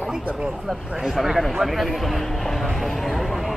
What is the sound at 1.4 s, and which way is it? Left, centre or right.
Speech, centre.